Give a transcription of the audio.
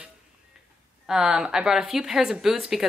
I brought a few pairs of boots because